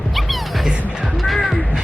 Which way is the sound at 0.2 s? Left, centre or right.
Centre.